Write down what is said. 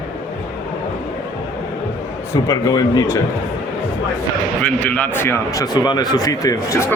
Super gołębniczek. Wentylacja, przesuwane sufity. Wszystko.